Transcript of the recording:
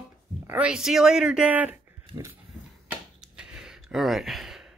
All right, see you later, Dad. All right.